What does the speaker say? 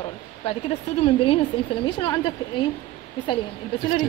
بعد كده ال pseudomembranous inflammation، وعندك إيه؟ مثالين، ال bacillary.